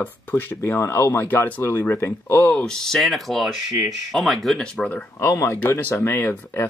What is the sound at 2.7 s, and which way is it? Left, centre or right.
Speech, centre.